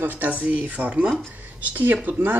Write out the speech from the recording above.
В тази форма ще я подмажа.